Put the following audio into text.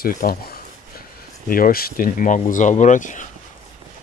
Там я вообще тебя не могу забрать.